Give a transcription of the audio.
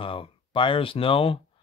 Buyers know.